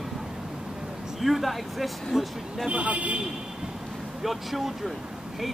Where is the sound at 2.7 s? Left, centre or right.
Right.